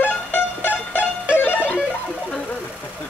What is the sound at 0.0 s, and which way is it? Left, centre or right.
Music, left.